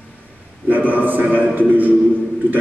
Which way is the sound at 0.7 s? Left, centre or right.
Right.